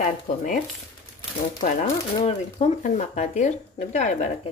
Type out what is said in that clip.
تاع ال commerce. Donc voilà، نوري لكم المقادير، نبداو على بركة.